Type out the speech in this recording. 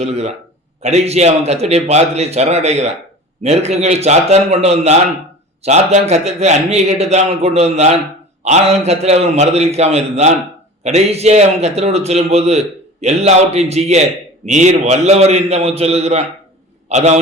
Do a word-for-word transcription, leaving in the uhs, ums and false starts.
சொல்கிறான். கடைசியாக அவன் கர்த்தருடைய பாதத்திலே சரணடைகிறான். நெருக்கங்கள் சாத்தான் கொண்டு வந்தான். சாத்தான் கர்த்தரை அண்மையை கேட்டு தான் அவன் கொண்டு வந்தான். ஆனாலும் கர்த்தரை அவன் மறுதலிக்காமல் இருந்தான். கடைசியாக அவன் கர்த்தரோடு சொல்லும்போது எல்லாவற்றையும் செய்ய நீர் வல்லவர் என்று அவன் சொல்லுகிறான். அது அவன்.